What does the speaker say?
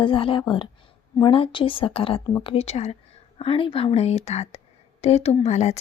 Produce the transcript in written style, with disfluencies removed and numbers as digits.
झाल्यावर मनात जे सकारात्मक विचार आणि भावना येतात ते तुम्हाला.